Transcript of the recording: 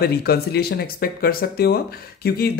Reconciliation expect कर सकते हो आप, क्योंकि।